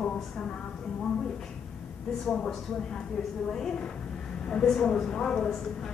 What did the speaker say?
Poems come out in 1 week. This one was 2.5 years delayed, and this one was marvelously